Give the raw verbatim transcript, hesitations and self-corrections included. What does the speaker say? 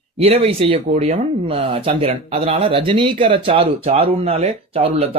இரவை செய்யக்கூடியவன் அஹ், சந்திரன். அதனால ரஜினீகர சாரு, சாருன்னாலே சாருலதா.